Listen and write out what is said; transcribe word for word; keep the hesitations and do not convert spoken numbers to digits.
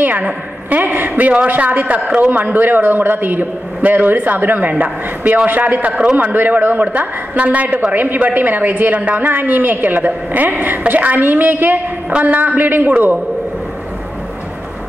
ആണ്. ഏഹ് വ്യോഷാദി തക്രവും മണ്ടൂരവടവും കൊടുത്താൽ തീരും, വേറെ ഒരു സാധനവും വേണ്ട. വ്യോഷാദി തക്രവും മണ്ടൂരവടവും കൊടുത്താൽ നന്നായിട്ട് കുറയും പ്യൂബർട്ടി മെനറേജിയയിൽ ഉണ്ടാവുന്ന അനീമിയൊക്കെ ഉള്ളത്. ഏഹ് പക്ഷെ അനീമിയയ്ക്ക് വന്നാൽ ബ്ലീഡിങ് കൂടുവോ?